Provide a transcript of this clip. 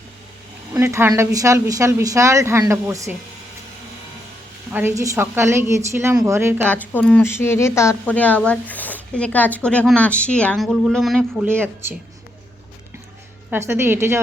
মানে ঠান্ডা বিশাল বিশাল বিশাল ঠান্ডা পড়ছে। আর এই যে সকালে গেছিলাম ঘরের কাজকর্ম সেরে, তারপরে আবার এই যে কাজ করে এখন আসছি, আঙ্গুলগুলো মানে ফুলে যাচ্ছে, রাস্তা দিয়ে হেঁটে যাওয়া।